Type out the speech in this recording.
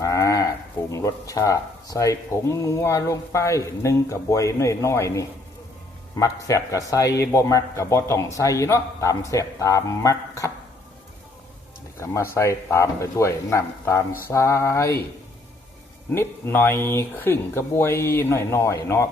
มาปรุงรสชาติใส่ผงนัวลงไปหนึ่งกระบวยน้อยๆนี่ มักแซ่บก็ใส่บ่มักก็บ่ต้องใส่เนาะตามแซ่บตามมักครับ นี่ก็มาใส่ตามไปด้วยน้ำตาลทราย นิดหน่อยครึ่งกระบวยน้อยๆเนาะ